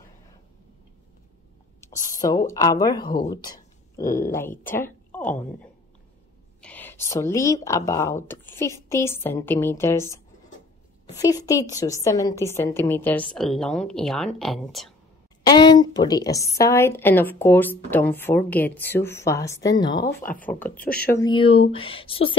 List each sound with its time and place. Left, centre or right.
1.8 s speech: centre
4.7 s a sound: centre
6.6 s a woman's voice: centre
15.4 s a woman's voice: centre
20.7 s speech: left
21.0 s a woman's voice: centre